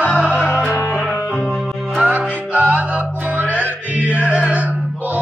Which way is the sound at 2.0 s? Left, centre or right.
Right.